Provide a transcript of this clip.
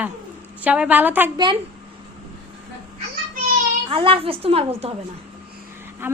সবাই ভালো থাকবেন। আল্লাহ হাফেজ। তোমার বলতে হবে না।